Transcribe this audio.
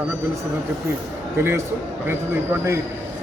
సంగతి తెలుస్తుందని చెప్పి తెలియజేస్తూ, ఇటువంటి.